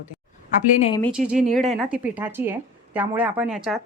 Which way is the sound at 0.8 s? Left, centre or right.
Centre.